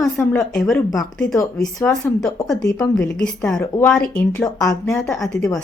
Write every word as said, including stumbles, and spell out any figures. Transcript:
మాసంలో ఎవరు భక్తితో, విశ్వాసంతో ఒక దీపం వెలిగిస్తారో వారి ఇంట్లో అజ్ఞాత అతిథి.